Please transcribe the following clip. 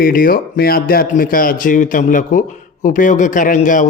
Video మీ ఆధ్యాత్మిక జీవితంలో ఉపయోగకరంగా.